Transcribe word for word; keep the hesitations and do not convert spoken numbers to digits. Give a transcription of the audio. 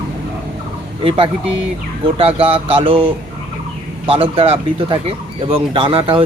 এই পাখিটি গোটা গা কালো পালক দ্বারা আবৃত থাকে এবং ডানাটা।